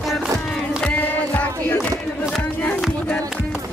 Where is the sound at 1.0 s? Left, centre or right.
Left.